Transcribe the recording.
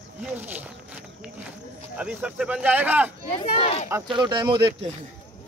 ये हुआ, ठीक है। अभी सबसे बन जाएगा। अब चलो डेमो देखते हैं।